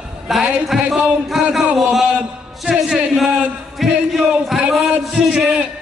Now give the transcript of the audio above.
来台东看看我们，谢谢你们，天佑台湾，谢谢。